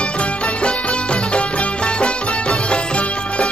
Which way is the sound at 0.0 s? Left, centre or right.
Left.